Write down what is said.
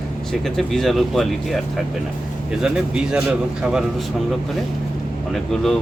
সেক্ষেত্রে বীজ আলুর কোয়ালিটি আর থাকবে না। এজন্য বীজ আলু এবং খাবার আলু সংরক্ষণে অনেকগুলো।